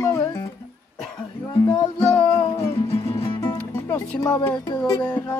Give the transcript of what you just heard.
Próxima vez te lo dejaré.